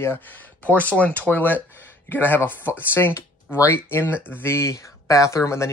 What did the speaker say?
Porcelain toilet. You're going to have a sink right in the bathroom, and then